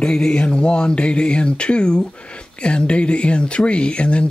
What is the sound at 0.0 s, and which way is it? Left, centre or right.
Speech, centre.